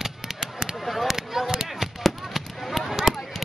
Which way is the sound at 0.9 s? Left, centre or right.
Centre.